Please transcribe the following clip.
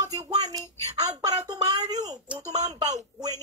Ti wá ní agbára tó máa ń rí ògo, tó máa ń ba ògo ẹni.